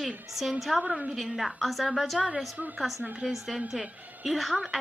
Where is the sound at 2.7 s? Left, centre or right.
Centre.